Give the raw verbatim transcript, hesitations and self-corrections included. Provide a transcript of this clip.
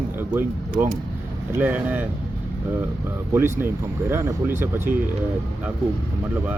Going wrong. એટલે એણે અ, અ, પોલીસને ઇન્ફોર્મ કર્યા અને પોલીસે પછી અ, આખું મતલબ આ.